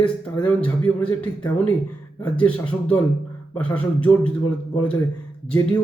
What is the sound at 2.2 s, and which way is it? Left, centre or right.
A man's voice, centre.